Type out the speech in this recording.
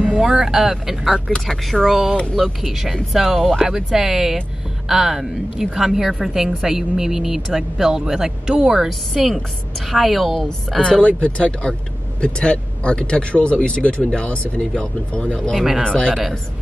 More of an architectural location. So I would say you come here for things that you maybe need to like build with, like doors, sinks, tiles. It's kind of like Pettit Architecturals that we used to go to in Dallas, if any of y'all have been following that long. They might not know what that is.